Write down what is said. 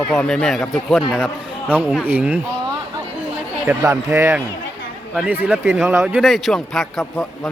พ่อแม่แม่ครับทุกคนนะครับ น้องอุ๋งอิง อ๋อ เอาอูมาใส่ เพชรบ้านแพง วันนี้ศิลปินของเราอยู่ในช่วงพักครับเพราะ